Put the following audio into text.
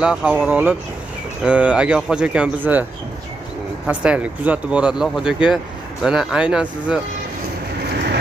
Xabar olib, agar hoji akam bizni постоянно kuzatib boradilar, hoji aka, mana aynan sizni.